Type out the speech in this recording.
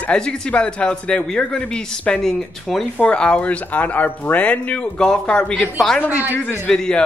As you can see by the title today, we are going to be spending 24 hours on our brand new golf cart. We can finally do this video.